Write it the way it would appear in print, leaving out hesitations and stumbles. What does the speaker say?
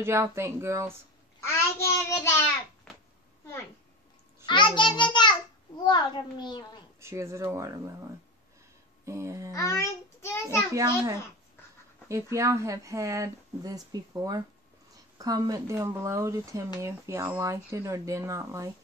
What y'all think, girls? I give it out one. I give it out watermelon. She gives it a watermelon. And if y'all have had this before, comment down below to tell me if y'all liked it or did not like.